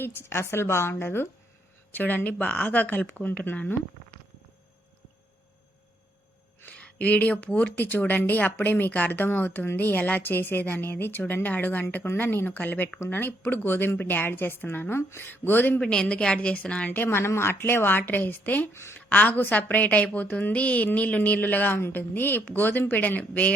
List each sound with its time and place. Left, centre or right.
0.0 s a woman's voice: left
2.0 s a woman's voice: left
6.7 s a woman's voice: left
15.8 s a woman's voice: centre
16.9 s a woman's voice: left
18.7 s a woman's voice: left
18.9 s a woman's voice: left